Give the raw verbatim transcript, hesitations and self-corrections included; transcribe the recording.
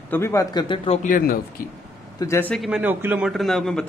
तो अभी बात करते हैं ट्रोक्लियर नर्व की। तो जैसे कि मैंने ओक्यूलोमोटर नर्व में बताया।